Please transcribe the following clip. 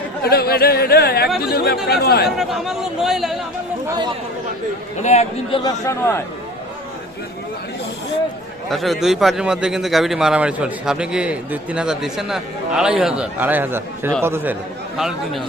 এটা এটা এটা একদিনের ব্যবসা নয়, এটা একদিনের ব্যবসা নয়। দর্শক, দুই পার্টির মধ্যে কিন্তু গাভিটি মারামারি চলছে। আপনি কি 2-3 হাজার দিচ্ছেন না? 2500। 2500। সেটা কত চাইলো? 3500।